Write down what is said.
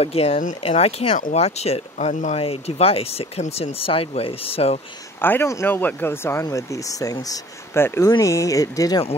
Again, and I can't watch it on my device. It comes in sideways. So I don't know what goes on with these things. But Oonnie, it didn't